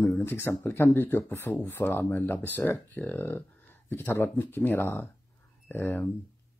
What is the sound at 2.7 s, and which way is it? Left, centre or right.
Speech, centre.